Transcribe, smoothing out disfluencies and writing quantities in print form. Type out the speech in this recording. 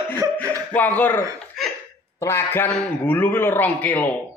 Wangkur Telagan Bulu kuwi lho 2 kilo.